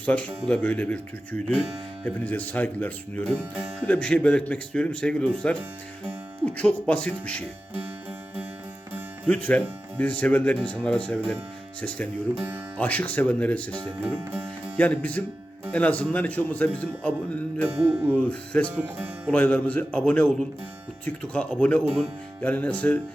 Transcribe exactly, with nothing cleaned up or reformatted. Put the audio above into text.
Dostlar, bu da böyle bir türküydü. Hepinize saygılar sunuyorum. Şurada bir şey belirtmek istiyorum sevgili dostlar. Bu çok basit bir şey. Lütfen bizi sevenler insanlara sevenler sesleniyorum. Aşık sevenlere sesleniyorum. Yani bizim en azından hiç olmazsa bizim bu Facebook olaylarımızı abone olun. Bu TikTok'a abone olun. Yani nasıl